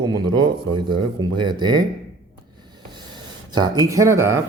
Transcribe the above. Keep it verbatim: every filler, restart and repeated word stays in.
구문으로 너희들 공부해야 돼. 자, in Canada.